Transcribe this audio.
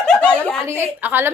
Akala mo kaliit. Akala.